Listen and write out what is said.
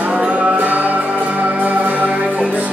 I can